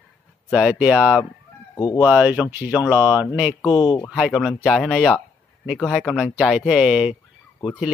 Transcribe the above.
Txawm hais tias kuv ua zoo tsis zoo los nej kuj hais kam lees cai thiab na yom, nej kuj hais kam lees cai thiab kuv thiaj li.